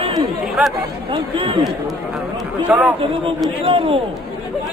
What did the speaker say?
Y gratis. Solo tenemos muy claro.